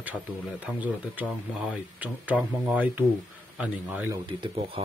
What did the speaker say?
Tha tur leh Thangzawra te tang hma ngaitu a ni ngai lo tih te pawh kha.